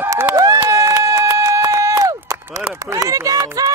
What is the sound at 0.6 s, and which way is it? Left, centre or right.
Run, right.